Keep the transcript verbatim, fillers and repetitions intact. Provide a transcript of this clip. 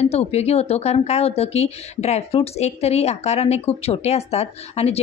उपयोगी होतो, कारण काय होतं की ड्रायफ्रूट्स एकतरी आकाराने खूप छोटे असतात आणि.